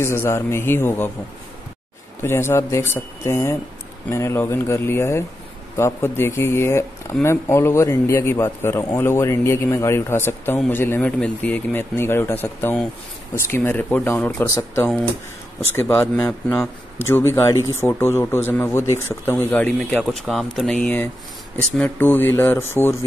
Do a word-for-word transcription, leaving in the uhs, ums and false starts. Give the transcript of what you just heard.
हज़ार में ही होगा वो। तो जैसा आप देख सकते हैं मैंने लॉगिन कर लिया है। तो आपको देखिए ये है, मैं ऑल ओवर इंडिया की बात कर रहा हूँ, ऑल ओवर इंडिया की मैं गाड़ी उठा सकता हूँ। मुझे लिमिट मिलती है कि मैं इतनी गाड़ी उठा सकता हूँ, उसकी मैं रिपोर्ट डाउनलोड कर सकता हूँ। उसके बाद मैं अपना जो भी गाड़ी की फ़ोटोज़ वोटोज़ है मैं वो देख सकता हूँ कि गाड़ी में क्या कुछ काम तो नहीं है। इसमें two wheeler, four.